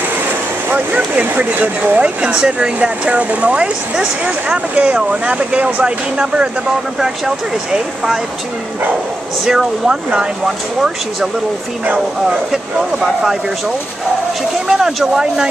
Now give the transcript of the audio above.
Well, you're being a pretty good boy, considering that terrible noise. This is Abigail, and Abigail's ID number at the Baldwin Park Shelter is A5201914. She's a little female pit bull, about 5 years old. She came in on July